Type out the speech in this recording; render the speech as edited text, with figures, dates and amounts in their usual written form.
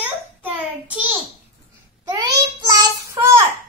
13. 3 plus 4.